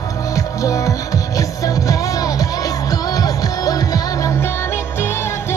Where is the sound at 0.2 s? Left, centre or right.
Left.